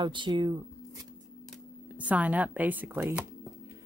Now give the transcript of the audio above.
How to sign up, basically.